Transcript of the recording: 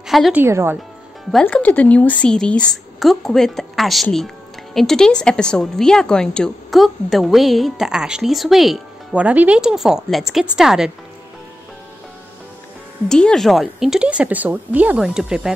Hello dear all, welcome to the new series Cook with Ashley. In today's episode, we are going to cook the way the Ashley's way. What are we waiting for? Let's get started. Dear all, in today's episode, we are going to prepare